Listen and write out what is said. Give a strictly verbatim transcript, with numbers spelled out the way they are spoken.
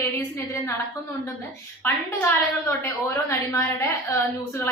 ലേഡീസിനെതിരെ നടക്കുന്നുണ്ടെന്ന് പണ്ട് കാലങ്ങൾ തൊട്ടേ ഓരോ നടിമാരുടെ ന്യൂസുകൾ.